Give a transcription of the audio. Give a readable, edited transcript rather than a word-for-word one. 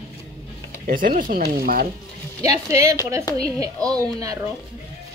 Ese no es un animal. Ya sé, por eso dije, oh, una roca.